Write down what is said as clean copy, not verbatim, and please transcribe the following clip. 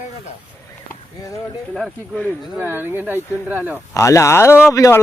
അല്ല, ആ.